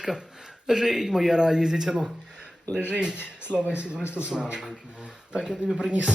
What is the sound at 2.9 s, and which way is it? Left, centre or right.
Speech, right.